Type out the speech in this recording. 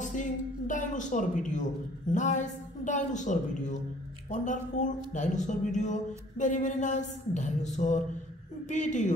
Watching dinosaur video, nice dinosaur video, wonderful dinosaur video, very very nice dinosaur video.